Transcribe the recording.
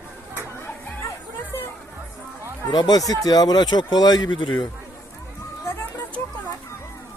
Burası Bura basit ya. Bura çok kolay gibi duruyor. Zaten burası çok kolay.